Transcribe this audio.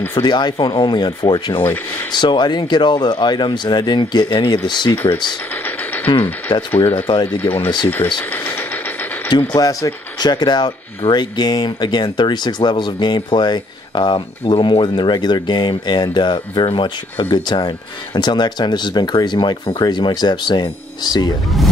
For the iPhone only, unfortunately. So I didn't get all the items and I didn't get any of the secrets. That's weird. I thought I did get one of the secrets. Doom Classic, check it out. Great game. Again, 36 levels of gameplay, a little more than the regular game, and very much a good time. Until next time, this has been Crazy Mike from Crazy Mike's Apps saying, see ya.